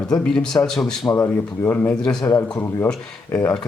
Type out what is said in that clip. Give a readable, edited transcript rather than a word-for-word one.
Bilimsel çalışmalar yapılıyor, medreseler kuruluyor.